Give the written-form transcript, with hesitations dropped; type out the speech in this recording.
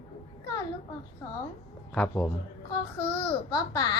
9 ลบออก 2 ครับผม ก็คือป๊าป๋า